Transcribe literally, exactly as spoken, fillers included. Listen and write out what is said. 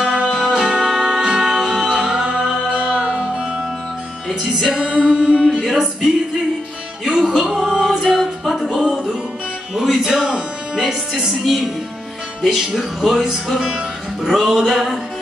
Эти земли разбиты и уходят под воду, мы уйдем вместе с ними в вечных поисках брода.